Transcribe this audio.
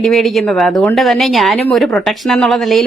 ഇടിമേടിക്കുന്നത്. അതുകൊണ്ട് തന്നെ ഞാനും ഒരു പ്രൊട്ടക്ഷൻ എന്നുള്ള നിലയിൽ.